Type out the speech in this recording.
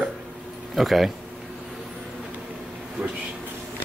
Okay. Which.